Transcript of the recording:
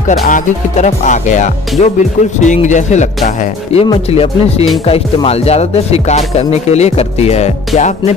कर आगे की तरफ आ गया, जो बिल्कुल सींग जैसे लगता है। ये मछली अपने सींग का इस्तेमाल ज्यादातर शिकार करने के लिए करती है। क्या आपने